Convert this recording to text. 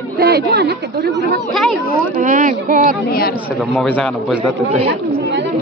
Se do mobi jaganot bojei datte te.